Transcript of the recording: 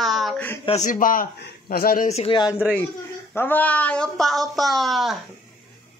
Kasi ba, nasaan na si Kuya Andre? Bye-bye! Opa, opa!